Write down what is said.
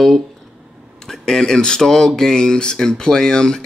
And install games and play them.